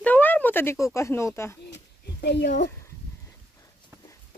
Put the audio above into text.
Dawar mo tadi kukas nota. Ayo.